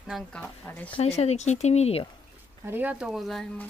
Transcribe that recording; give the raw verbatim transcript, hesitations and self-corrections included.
なんかあれして。会社で聞いてみるよ。ありがとうございます。